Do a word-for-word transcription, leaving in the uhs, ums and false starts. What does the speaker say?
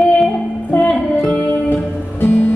Aller.